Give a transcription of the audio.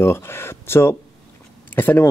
So if anyone